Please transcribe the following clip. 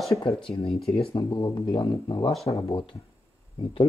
Ваши картины, интересно было бы глянуть на ваши работы. Не только.